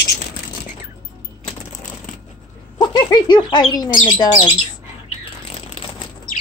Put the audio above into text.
Why are you hiding in the doves?